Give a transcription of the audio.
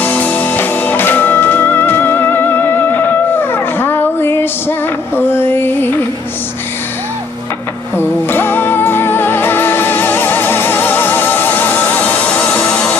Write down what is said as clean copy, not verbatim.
I wish I was.